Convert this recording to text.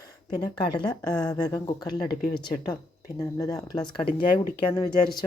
പിന്നെ കടല വേഗം കുക്കറിൽ അടുപ്പി വെച്ചിട്ടോ. പിന്നെ നമ്മളിത് ഒരു ഗ്ലാസ് കടും ചായ കുടിക്കാമെന്ന് വിചാരിച്ചു.